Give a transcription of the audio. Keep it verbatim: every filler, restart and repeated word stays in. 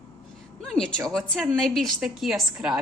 Ну, нічого, це найбільш такі яскраві.